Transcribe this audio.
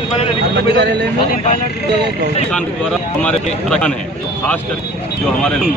किसान द्वारा हमारे किसान है, खास कर जो हमारे।